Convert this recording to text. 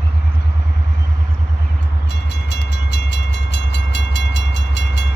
(no speech)